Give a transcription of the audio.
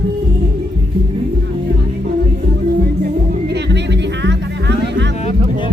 พี่แม่ครับพี่สวัสดีครับกลับไปครับสวัสดีครับ